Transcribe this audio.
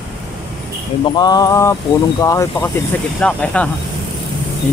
May mga punong kahoy pa kasi sa gitna kaya.